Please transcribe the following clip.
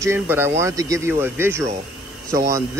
But I wanted to give you a visual. So on